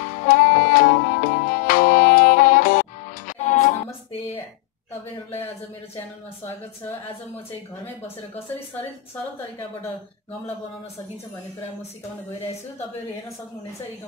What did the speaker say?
नमस्ते, तपाईहरुलाई आज मेरो च्यानलमा स्वागत छ। आज म चाहिँ घरमै बसेर कसरी सरल तरिकाबाट गमला बनाउन सकिन्छ भन्ने कुरा म सिकाउन गइरहेको छु। तपाईहरु हेर्न सक्नुहुनेछ यी।